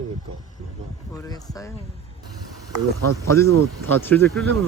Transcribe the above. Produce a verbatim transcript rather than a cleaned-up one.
그러니까. 모르겠어요. 이거 바, 바지도 다 질질 끌리면서.